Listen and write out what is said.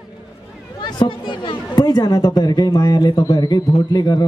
सबैजना तपाईँहरूकै मायाले, तपाईँहरूकै भोटले गरेर।